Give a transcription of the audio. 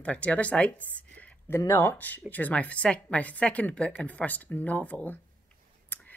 30 Other Sites, The Notch, which was my second book and first novel.